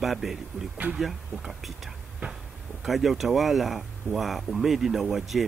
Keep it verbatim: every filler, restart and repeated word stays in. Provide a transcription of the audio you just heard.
Babeli ulikuja ukapita, ukaja utawala wa Umedi na Uajemi.